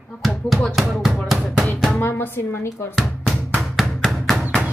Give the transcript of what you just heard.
આખો ભૂકો જ કરવું પડશે તો એ કામ આ મશીનમાં નીકળશે.